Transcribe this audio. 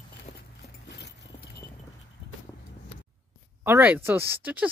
Alright, so Stitches